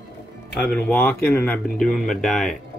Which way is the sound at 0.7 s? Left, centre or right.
Centre.